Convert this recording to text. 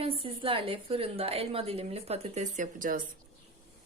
Bugün sizlerle fırında elma dilimli patates yapacağız.